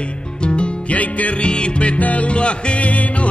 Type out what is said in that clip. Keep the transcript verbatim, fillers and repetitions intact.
Que hay que respetar lo ajeno.